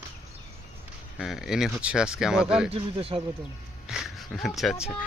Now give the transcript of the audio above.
হ্যাঁ, ইনি হচ্ছে আজকে আমাদের টিভিতে স্বাগতম। আচ্ছা আচ্ছা।